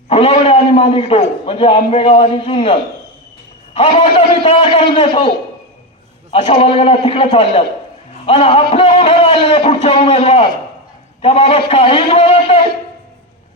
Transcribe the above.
फुलवडे आणि माणिकडोह म्हणजे आंबेगाव आणि जुन्नर हा मोर्चा मी तयार करून देतो, अशा वर्गाला तिकडे चालल्यात. आणि आपले उभे राहिलेले पुढचे उमेदवार त्याबाबत काहीच बोलत नाही.